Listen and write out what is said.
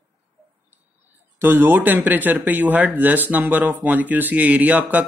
तो low temperature पे you had less number of molecules, ये एरिया आपका।